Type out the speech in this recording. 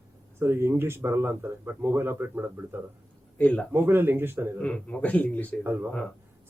Sir, ಈಗ English ಬರಲ್ಲ ಅಂತಾರೆ, but mobile operate ಮಾಡೋದು ಬಿಡ್ತಾರ? ಇಲ್ಲ. ಮೊಬೈಲ್ ಅಲ್ಲಿ ಇಂಗ್ಲಿಷ್ ತಾನೇ ಇರೋದು? Mobile English. ಅಲ್ವಾ?